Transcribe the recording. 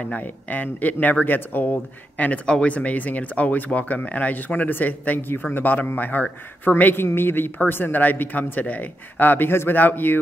Night, and it never gets old, and it's always amazing, and it's always welcome. And I just wanted to say thank you from the bottom of my heart for making me the person that I've become today, because without you,